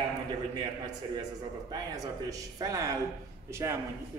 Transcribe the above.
Elmondja, hogy miért nagyszerű ez az adott pályázat, és feláll, és elmondja,